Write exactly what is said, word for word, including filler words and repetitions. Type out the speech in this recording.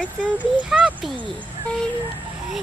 To be happy.